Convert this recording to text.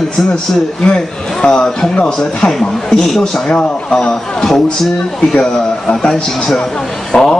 真的是因为通告实在太忙，一直都想要投资一个单行车。哦。